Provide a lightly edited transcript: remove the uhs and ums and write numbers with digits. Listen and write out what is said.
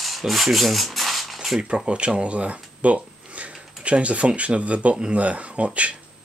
So just using 3 proper channels there, but I've changed the function of the button there. Watch.